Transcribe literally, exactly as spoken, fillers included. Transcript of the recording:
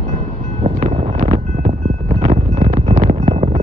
(no speech)